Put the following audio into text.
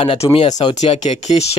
Anatumia sauti yake kisha.